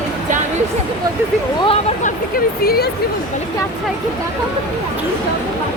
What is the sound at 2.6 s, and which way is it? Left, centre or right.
Speech, left.